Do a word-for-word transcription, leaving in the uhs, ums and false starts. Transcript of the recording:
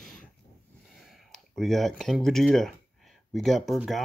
We got King Vegeta. We got Bergamo.